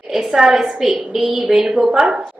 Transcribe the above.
SRSP DE Venugopal,